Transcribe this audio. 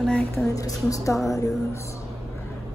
Conectam entre os consultórios.